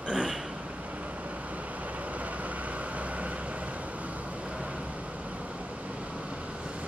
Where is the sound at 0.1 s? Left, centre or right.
Right.